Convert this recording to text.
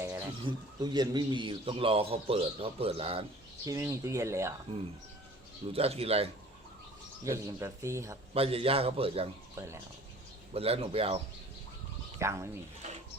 ก็ได้ ตู้เย็นไม่มีต้องรอเขาเปิดเขาเปิดร้าน พี่ไม่มีตู้เย็นเลยเหรอ อืมหนูจะกินอะไร อยากกินเป๊ปซี่ครับ บ้านยาย่าเขาเปิดยัง เปิดแล้ว เปิดแล้วหนูไปเอา ตังค์ไม่มี